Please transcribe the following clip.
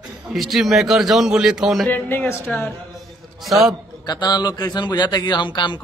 History maker जौन बोलिए तौन है। Trending star. सब। कतना लोग कैसन बुझाता कि हम काम।